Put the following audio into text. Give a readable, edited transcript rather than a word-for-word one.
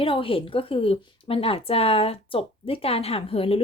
เราเห็นก็คือมันอาจจะจบด้วยการห่างเหินหรือ